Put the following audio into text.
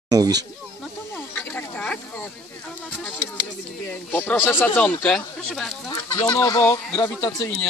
Mówisz. Tak, tak. O. Tak, żeby zrobić większe. Poproszę sadzonkę. Proszę bardzo. Pionowo, grawitacyjnie.